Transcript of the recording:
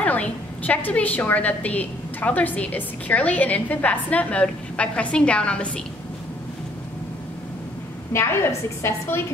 Finally, check to be sure that the toddler seat is securely in infant bassinet mode by pressing down on the seat. Now you have successfully